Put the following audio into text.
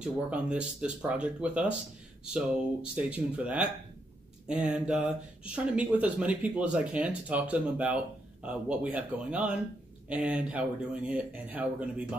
To work on this project with us. So stay tuned for that. And just trying to meet with as many people as I can to talk to them about what we have going on and how we're doing it and how we're going to be